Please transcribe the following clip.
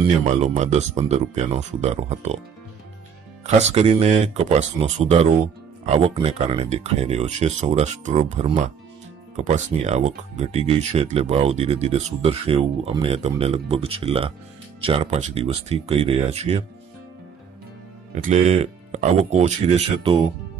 અન્ય માલોમાં 10-15 રૂપિયાનો સુધારો હતો. ખાસ કરીને કપાસનો સુધારો આવકને કારણે દેખાઈ રહ્યો છે. સૌરાષ્ટ્રભરમાં કપાસની આવક ઘટી ગઈ છે, એટલે ભાવ ધીરે ધીરે સુધરશે એવું અમને તમને લગભગ છેલ્લા 4-5 દિવસથી કહી રહ્યા છીએ. એટલે આવકો ઓછી રહેશે તો